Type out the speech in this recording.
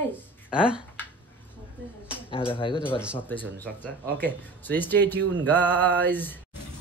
आज खाएको त कति 27 हुनसक्छ। Okay, so stay tune guys.